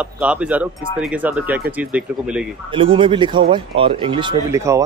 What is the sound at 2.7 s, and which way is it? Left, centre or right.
Speech, centre.